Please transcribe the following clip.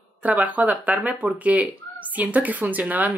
trabajo adaptarme porque siento que funcionaban.